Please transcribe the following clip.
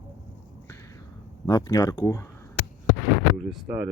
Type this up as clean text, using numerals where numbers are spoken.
Na pniarku. Już jest stary.